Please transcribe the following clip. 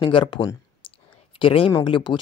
Гарпун. В деревне могли получить.